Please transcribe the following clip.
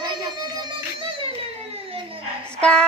Sky.